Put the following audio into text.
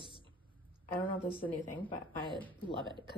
I don't know if this is a new thing, but I love it.